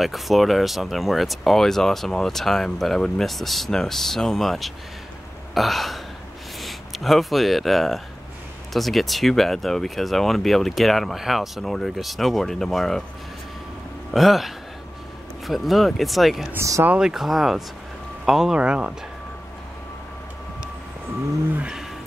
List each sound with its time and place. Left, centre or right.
0.0 s speech: centre
5.5 s burping: centre
6.6 s speech: centre
14.1 s speech: centre
18.6 s speech: right